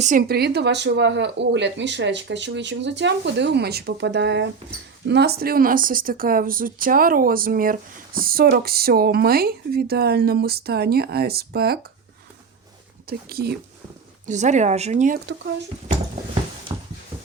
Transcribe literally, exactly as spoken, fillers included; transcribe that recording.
Всім привіт! До вашої уваги огляд мішечка з чоловічим взуттям. Подивимося, чи попадає. Настрій у нас ось таке взуття, розмір сорок сім, в ідеальному стані, айспек. Такі заряжені, як то кажуть.